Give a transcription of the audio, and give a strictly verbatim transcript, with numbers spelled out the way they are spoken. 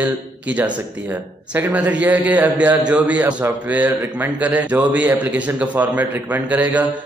की जा सकती है। सेकंड मेथड यह है कि F B R जो भी सॉफ्टवेयर रिकमेंड करे, जो भी एप्लीकेशन का फॉर्मेट रिकमेंड करेगा।